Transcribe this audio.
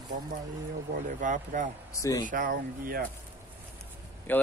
Bomba aí eu vou levar para deixar um dia.